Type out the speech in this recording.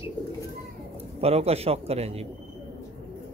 परों का शौक करें जी।